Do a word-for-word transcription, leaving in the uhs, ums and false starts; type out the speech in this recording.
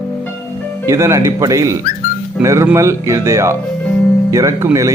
இதன் அடிப்படையில் நிர்மல் இருதயா இறக்கும் நிலை.